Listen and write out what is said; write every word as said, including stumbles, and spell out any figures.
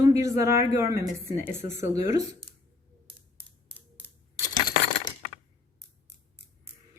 Bir zarar görmemesini esas alıyoruz.